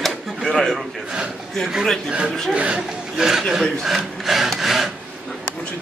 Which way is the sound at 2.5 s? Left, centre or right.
Centre.